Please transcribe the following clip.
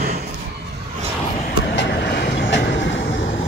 (no speech)